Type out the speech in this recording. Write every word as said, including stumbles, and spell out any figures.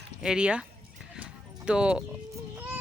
Area. তো।